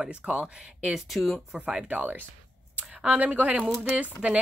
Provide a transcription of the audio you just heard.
What it's called is 2 for $5. Let me go ahead and move this. The